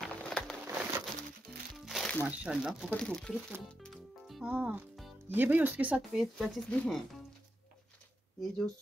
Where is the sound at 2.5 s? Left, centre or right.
Right.